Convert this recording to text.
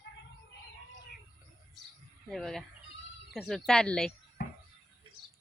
हे बघा कसं चाललंय.